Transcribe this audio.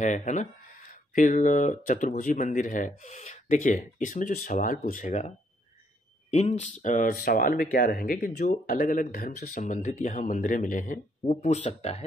है ना। फिर चतुर्भुजी मंदिर है। देखिए इसमें जो सवाल पूछेगा, इन सवाल में क्या रहेंगे कि जो अलग अलग धर्म से संबंधित यहाँ मंदिरें मिले हैं वो पूछ सकता है।